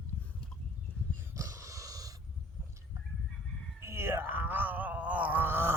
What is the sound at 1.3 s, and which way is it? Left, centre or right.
Dog, right.